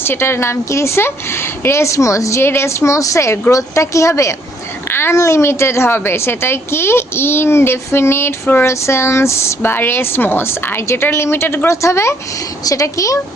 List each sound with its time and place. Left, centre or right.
0.0 s a woman's voice: left